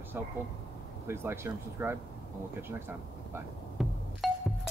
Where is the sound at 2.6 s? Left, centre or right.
Centre.